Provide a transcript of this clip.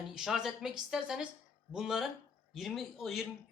Yani şarj etmek isterseniz bunların 20 20.